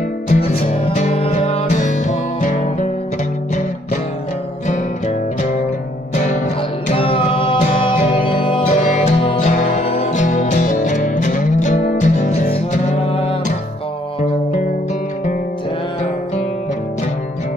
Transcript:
The time I fall down. I love the time I fall down.